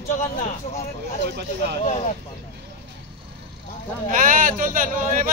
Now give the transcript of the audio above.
হ্যাঁ চল।